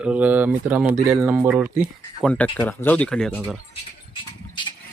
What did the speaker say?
तर मित्रांनो, दिलेल्या नंबरवरती कॉन्टॅक्ट करा. जाऊ दे खाली आता जरा.